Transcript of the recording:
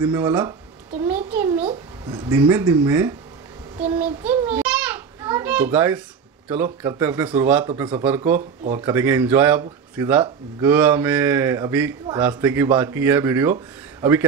धीमे वाला, धीमे धीमे धीमे धीमे धीमे धीमे। तो गाइस चलो करते हैं अपने शुरुआत अपने सफ़र को और करेंगे एंजॉय। अब सीधा गोवा में, अभी रास्ते की बाकी है वीडियो। अभी।